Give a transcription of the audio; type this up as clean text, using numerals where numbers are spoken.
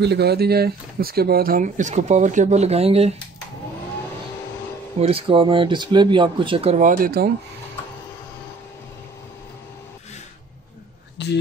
भी लगा दिया है। उसके बाद हम इसको पावर केबल लगाएंगे और इसका मैं डिस्प्ले भी आपको चेक करवा देता हूँ। जी।